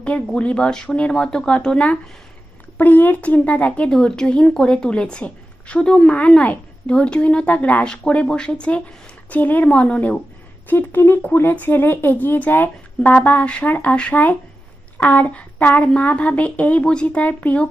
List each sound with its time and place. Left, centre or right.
0.3 s speech: centre
10.7 s speech: left